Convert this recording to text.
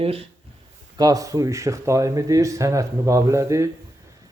Qaz, su, işıq daimidir, sənəd müqavilədir.